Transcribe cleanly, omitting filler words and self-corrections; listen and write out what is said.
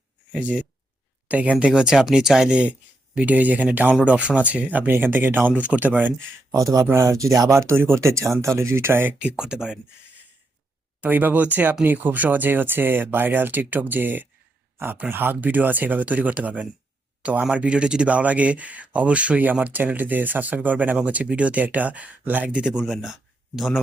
এই যে, তো এখান থেকে হচ্ছে আপনি চাইলে ভিডিও যেখানে ডাউনলোড অপশন আছে আপনি এখান থেকে ডাউনলোড করতে পারেন, অথবা আপনারা যদি আবার তৈরি করতে চান তাহলে রিট্রাই ক্লিক করতে পারেন। তো এইভাবে হচ্ছে আপনি খুব সহজেই হচ্ছে ভাইরাল টিকটক যে আপনার হাক ভিডিও আছে এভাবে তৈরি করতে পারবেন। তো আমার ভিডিওটি যদি ভালো লাগে অবশ্যই আমার চ্যানেলটিতে সাবস্ক্রাইব করবেন এবং হচ্ছে ভিডিওতে একটা লাইক দিতে ভুলবেন না। ধন্যবাদ।